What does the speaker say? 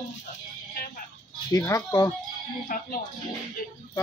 มีผักก่อ มีผักหลง